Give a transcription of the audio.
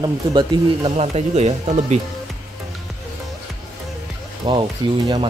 6 itu berarti 6 lantai juga ya, atau lebih. Wow, view-nya.